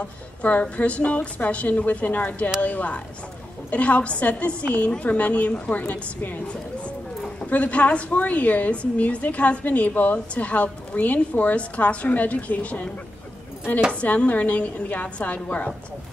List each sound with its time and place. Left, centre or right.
0.0 s a woman's voice: left
6.4 s a woman's voice: left
14.0 s a woman's voice: left